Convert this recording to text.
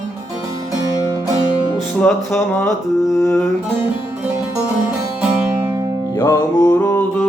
Uslatamadım. Yağmur oldu.